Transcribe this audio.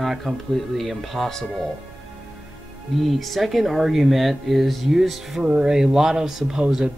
Not completely impossible. The second argument is used for a lot of supposed